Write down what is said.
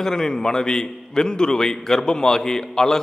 தினகரனின் மனைவி வெண்துருவை கர்ப்பமாகி.